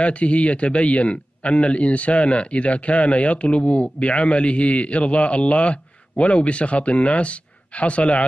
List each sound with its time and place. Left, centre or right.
0.0 s a man's voice: left